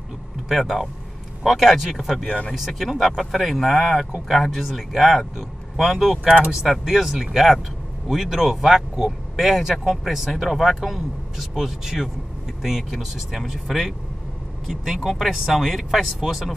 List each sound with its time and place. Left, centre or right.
0.5 s speech: centre
2.2 s speech: left
2.5 s speech: centre
15.0 s speech: centre